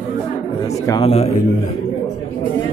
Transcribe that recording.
Skala in.